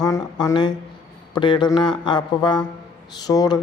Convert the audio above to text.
અને પ્રેરણા આપવા 16.